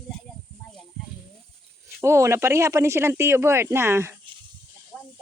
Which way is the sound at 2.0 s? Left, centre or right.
Right.